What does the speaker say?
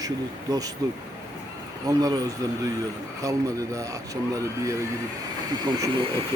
Komşuluk, dostluk. Onlara özlem duyuyorum. Kalmadı daha akşamları bir yere gidip bir komşuluğu oturup.